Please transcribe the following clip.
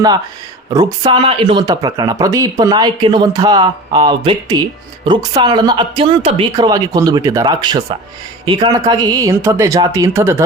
ರುಕ್ಸಾನಾ ಎನ್ನುವಂಥ ಪ್ರಕರಣ, ಪ್ರದೀಪ್ ನಾಯ್ಕ್ ಎನ್ನುವಂತಹ ಆ ವ್ಯಕ್ತಿ ರುಕ್ಸಾನಳನ್ನು ಅತ್ಯಂತ ಭೀಕರವಾಗಿ ಕೊಂದು ಬಿಟ್ಟಿದ್ದ ರಾಕ್ಷಸ. ಈ ಕಾರಣಕ್ಕಾಗಿ ಇಂಥದ್ದೇ ಜಾತಿ, ಇಂಥದ್ದೇ.